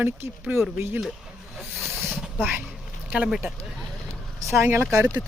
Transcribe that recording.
மணிக்கு இப்படி ஒரு வெயில். பாய், கிளம்பிட்டேன். சாயங்காலம் கருத்து.